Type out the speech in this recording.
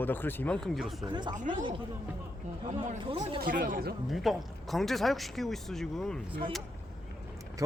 나 그래서 이만큼 길었어. 그래서 앞머리 기르는. 앞머리 길어요 그래서? 나 강제 사육시키고 있어 지금. 사육?